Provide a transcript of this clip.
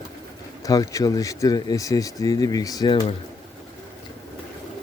Tak çalıştır SSD'li bilgisayar var.